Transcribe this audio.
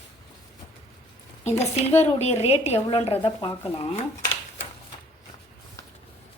இந்த சில்வருடைய ரேட் எவ்வளோன்றதை பார்க்கலாம்.